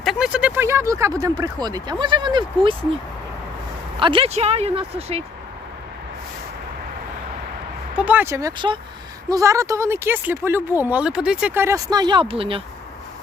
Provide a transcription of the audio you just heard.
Так ми сюди по яблука будемо приходити. А може, вони вкусні. А для чаю насушить. Побачимо, якщо. Ну, зараз то вони кислі по-любому, але подивіться, яка рясна яблуня.